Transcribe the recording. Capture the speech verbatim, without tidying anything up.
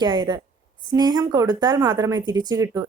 സ്നേഹം കൊടുത്താൽ മാത്രമേ തിരിച്ചു കിട്ടൂ.